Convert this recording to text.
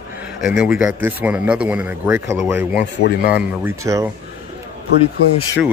And then we got this one, another one in a gray colorway, $149 in the retail. Pretty clean shoe.